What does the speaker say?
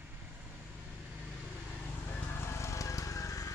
(no speech)